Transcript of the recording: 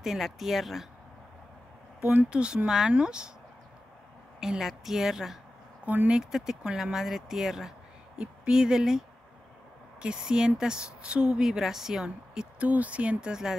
En la tierra. Pon tus manos en la tierra, conéctate con la Madre Tierra y pídele que sientas su vibración y tú sientas la.